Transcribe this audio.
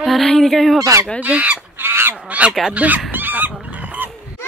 Para hindi kami mapagod. Agad. Oo.